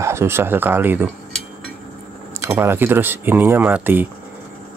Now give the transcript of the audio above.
Susah sekali itu. Apalagi terus ininya mati.